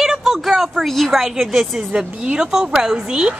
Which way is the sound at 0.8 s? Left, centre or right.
Centre.